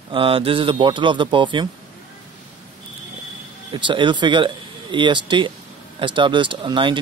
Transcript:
This is the bottle of the perfume. It's a Hilfiger EST, established